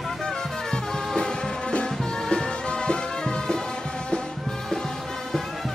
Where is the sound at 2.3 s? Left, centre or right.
Left.